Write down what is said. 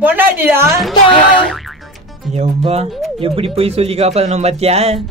பொண்டாட்டிடா. எவ்வா எப்படி போய் சொல்லி காப்பாத்தணும் பாத்தியா?